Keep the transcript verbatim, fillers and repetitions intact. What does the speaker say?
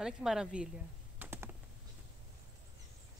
Olha que maravilha.